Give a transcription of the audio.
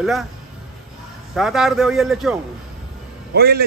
¿Verdad? Está tarde hoy el lechón. Hoy el